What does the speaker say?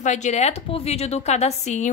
Vai direto pro vídeo do cadacinho.